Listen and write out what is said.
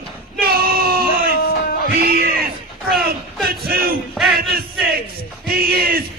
Noise! He is from the 2 and the 6. He is.